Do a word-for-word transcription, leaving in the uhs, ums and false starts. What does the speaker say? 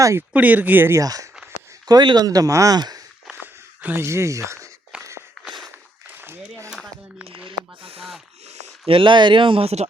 இப்படி இருக்கு ஏரியா. கோயிலுக்கு வந்துட்டோமா? ஐயோ, எல்லா ஏரியாவும் பார்த்துட்டோம்.